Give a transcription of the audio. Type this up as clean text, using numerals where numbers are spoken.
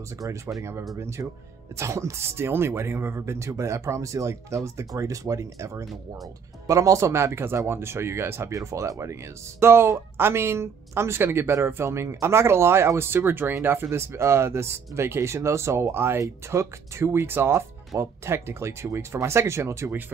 Was the greatest wedding I've ever been to. It's the only wedding I've ever been to, but I promise you, like, that was the greatest wedding ever in the world. But I'm also mad because I wanted to show you guys how beautiful that wedding is. So, I mean, I'm just gonna get better at filming. I'm not gonna lie, I was super drained after this vacation though, so I took 2 weeks off. Well, technically 2 weeks for my second channel, 2 weeks.